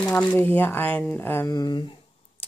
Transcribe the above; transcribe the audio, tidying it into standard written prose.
Dann haben wir hier ein